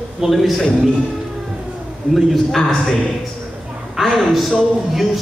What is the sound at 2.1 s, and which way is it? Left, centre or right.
Speech, centre.